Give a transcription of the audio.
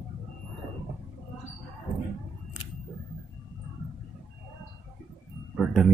Redam.